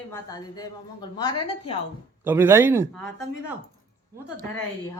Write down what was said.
માતાજી, જય મા મંગલ. મારે નથી આવું. તમે જાય ને. હા, તમે જાઓ, હું તો ધરાઈ રહી.